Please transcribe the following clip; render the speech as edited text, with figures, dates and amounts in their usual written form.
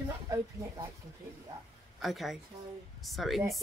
Not open it like completely up. Okay. So